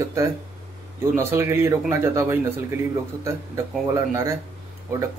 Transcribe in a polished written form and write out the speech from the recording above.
सकता है। जो नस्ल के लिए रोकना चाहता है भाई नस्ल के लिए भी रोक सकता है। डक्कों वाला नर है और डक्कों।